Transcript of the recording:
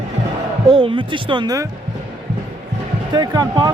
O müthiş döndü. Tekrar pas.